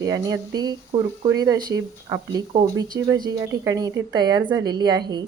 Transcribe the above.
आणि अगदी कुरकुरीत अशी आपली कोबीची भजी या ठिकाणी इथे तयार झालेली आहे.